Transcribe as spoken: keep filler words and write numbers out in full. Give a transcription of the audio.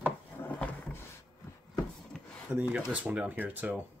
And then you got this one down here, so